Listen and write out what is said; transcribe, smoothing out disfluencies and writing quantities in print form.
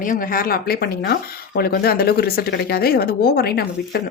உங்கள் ஹேரில் அப்ளை பண்ணிங்கன்னா உங்களுக்கு வந்து அந்தளவுக்கு ரிசல்ட் கிடைக்காது. இது வந்து ஓவர் நைட் நம்ம விட்டுறணும்.